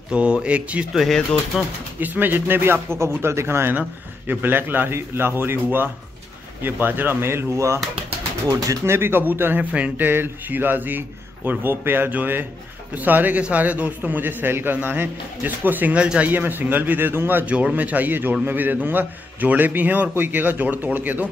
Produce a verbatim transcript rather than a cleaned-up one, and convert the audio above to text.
तो एक चीज़ तो है दोस्तों, इसमें जितने भी आपको कबूतर दिखना है ना, ये ब्लैक लाही लाहौरी हुआ, ये बाजरा मेल हुआ, और जितने भी कबूतर हैं फैंटेल, शीराजी और वो पेयर जो है, तो सारे के सारे दोस्तों मुझे सेल करना है। जिसको सिंगल चाहिए मैं सिंगल भी दे दूंगा, जोड़ में चाहिए जोड़ में भी दे दूंगा, जोड़े भी हैं और कोई कहेगा जोड़ तोड़ के दो।